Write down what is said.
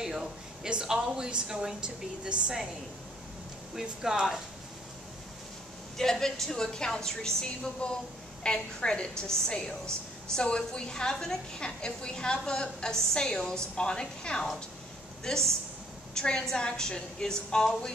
Is always going to be the same. We've got debit to accounts receivable and credit to sales. So if we have an account, if we have a sales on account, this transaction is always